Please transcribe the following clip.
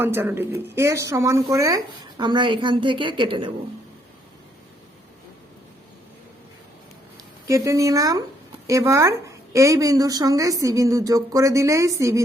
55 degree. এর সমান করে আমরা এখান থেকে কেটে নেব। কেটে নিলাম। এবার এই বিন্দুর সঙ্গে সি বিন্দু যোগ করে দিলেই সি।